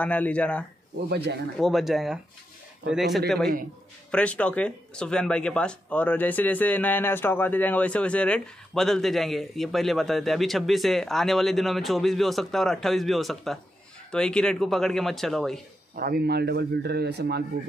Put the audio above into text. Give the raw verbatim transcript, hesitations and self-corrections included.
आना ले जाना, वो बच जाएगा ना। वो बच जाएगा। तो ये देख सकते हैं भाई, फ्रेश स्टॉक है सुफियान भाई के पास, और जैसे जैसे नया नया स्टॉक आते जाएंगे वैसे वैसे रेट बदलते जाएंगे, ये पहले बता देते हैं। अभी छब्बीस है, आने वाले दिनों में चौबीस भी हो सकता है और अट्ठाईस भी हो सकता है, तो एक ही रेट को पकड़ के मत चलो भाई। और अभी माल डबल फिल्टर जैसे माल।